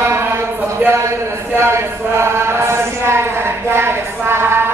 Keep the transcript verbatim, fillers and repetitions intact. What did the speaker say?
సవ్యాయ నస్యాయ స్వాహా. స్వాహా.